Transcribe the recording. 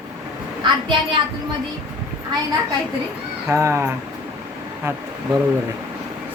आरती आणि अतुल मध्ये आहे ना काहीतरी? हा हा, बरोबर आहे.